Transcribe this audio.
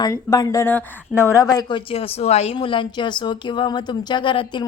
भांडणं नवरा बायकोची असो, आई मुलांची असो किंवा मग तुमच्या घरातील.